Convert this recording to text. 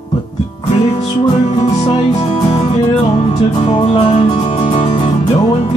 But the critics were concise, it only took 4 lines. No one could.